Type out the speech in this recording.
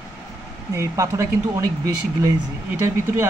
এই পাথরটা কিন্তু অনেক বেশি গ্লেজি। এটার ভিতরে।